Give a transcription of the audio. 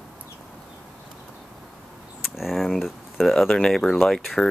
And the other neighbor liked her.